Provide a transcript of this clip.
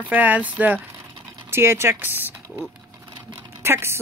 Has the THX text.